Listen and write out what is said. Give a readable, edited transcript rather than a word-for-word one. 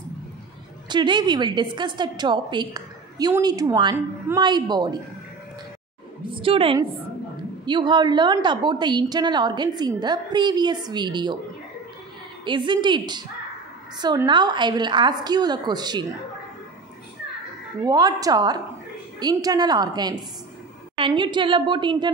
Today we will discuss the topic Unit 1, My Body. Students, you have learned about the internal organs in the previous video, isn't it? So now I will ask you the question. What are internal organs? Can you tell about internal